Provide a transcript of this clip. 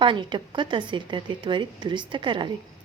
पाणी टपकत असेल तर ते त्वरित दुरुस्त करावे.